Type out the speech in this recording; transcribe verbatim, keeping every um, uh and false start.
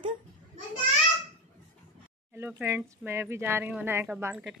Hello friends, मैं अभी जा रही हूँ अनाया का बाल कट।